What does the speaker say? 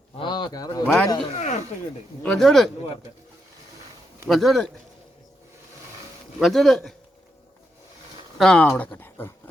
വലിച്ചോട് വലിച്ചോട് വലിച്ചോട്. ആ, അവിടെ കട്ടെ.